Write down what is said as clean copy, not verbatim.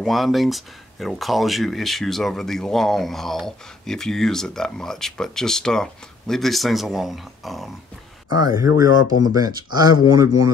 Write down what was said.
Windings. It'll cause you issues over the long haul if you use it that much. But just leave these things alone. All right, here we are up on the bench. I have wanted one of